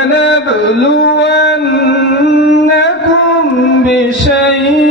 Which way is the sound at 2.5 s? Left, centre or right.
Left.